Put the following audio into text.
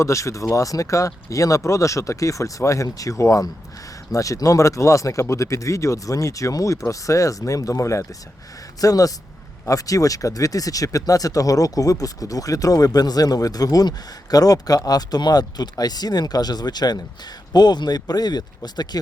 Продаж від власника. Є на продаж отакий Volkswagen Tiguan. Значить, номер власника буде під відео, дзвоніть йому і про все з ним домовляйтеся. Це в нас автівочка 2015 року випуску, двохлітровий бензиновий двигун, коробка автомат, тут Aisin, він каже, звичайний. Повний привід, ось такі.